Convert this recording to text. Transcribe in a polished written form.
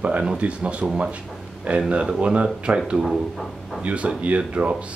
But I noticed not so much. And the owner tried to use the ear drops.